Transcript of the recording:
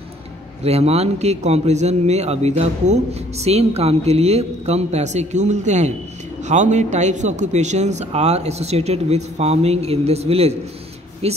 रहमान के कंपैरिजन में अबीदा को सेम काम के लिए कम पैसे क्यों मिलते हैं? How many types of occupations are associated with farming in this village? इस